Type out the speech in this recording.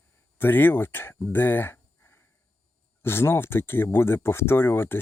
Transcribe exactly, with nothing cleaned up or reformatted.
Період, де знов-таки буде повторюватися.